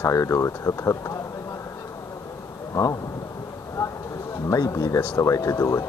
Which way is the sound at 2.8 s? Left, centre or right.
Left.